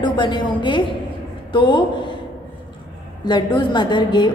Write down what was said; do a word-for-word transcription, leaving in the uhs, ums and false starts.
बने होंगे? तो Laddu's mother gave.